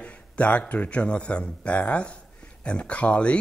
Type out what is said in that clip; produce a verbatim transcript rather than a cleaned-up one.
Doctor Jonathan Bath and colleagues.